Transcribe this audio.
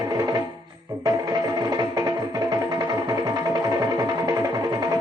(no speech)